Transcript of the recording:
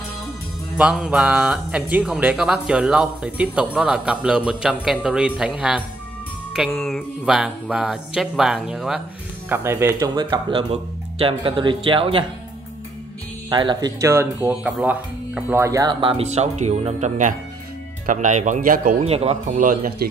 Vâng, và em Chiến không để các bác chờ lâu thì tiếp tục đó là cặp L100 Canterbury thẳng hàng, canh vàng và chép vàng nha các bác. Cặp này về chung với cặp L100 Canterbury chéo nha. Đây là phía trên của cặp loa. Cặp loa giá là 36.500.000. Cặp này vẫn giá cũ nha các bác, không lên nha, chỉ.